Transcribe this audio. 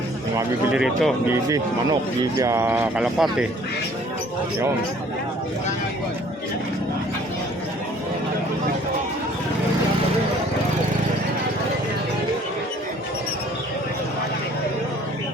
May mabibili rito, bibi, manok, bibi, kalapate. Yun.